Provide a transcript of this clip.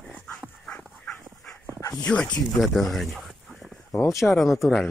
Я тебя догоню. Волчара натуральная.